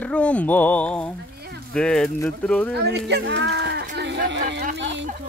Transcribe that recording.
Rumbo dentro de mí.